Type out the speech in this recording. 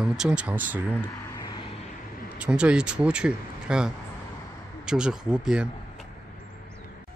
能正常使用的。从这一出去看，就是湖边。